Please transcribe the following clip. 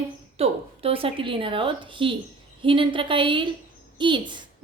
तो. तोसाठी लिहिणार आहोत ही. ही नंतर काय येईल? इज.